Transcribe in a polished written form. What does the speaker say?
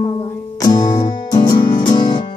Hold on.